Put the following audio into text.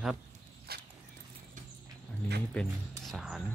ครับ อันนี้เป็นศาล